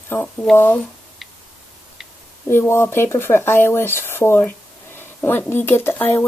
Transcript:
The wallpaper for iOS 4. When you get the iOS